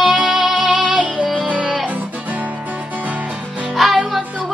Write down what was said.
Yeah. I want the